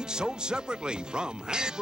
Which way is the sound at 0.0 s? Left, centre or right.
Right.